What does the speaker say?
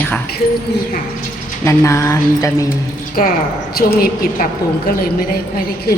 ค่ะ ขึ้นค่ะ นานๆจะมี ก็ช่วงนี้ปิดปรับปรุงก็เลยไม่ได้ค่อยได้ขึ้น